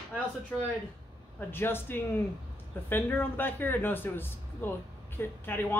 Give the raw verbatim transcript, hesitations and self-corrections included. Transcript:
I also tried adjusting the fender on the back here. I noticed it was a little cattywampus.